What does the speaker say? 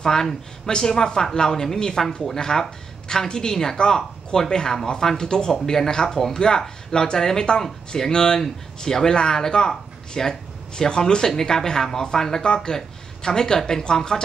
ฟัน ไม่ใช่ว่าฟันเราเนี่ยไม่มีฟันผุนะครับ ทางที่ดีเนี่ยก็ควรไปหาหมอฟันทุกๆ 6 เดือนนะครับผมเพื่อเราจะได้ไม่ต้องเสียเงิน เสียเวลาแล้วก็เสียความรู้สึกในการไปหาหมอฟัน แล้วก็ทำให้เกิดเป็นความเข้าใจ